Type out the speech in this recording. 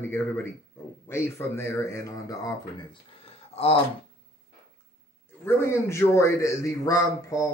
To get everybody away from there and on to opera news. Really enjoyed the Ron Paul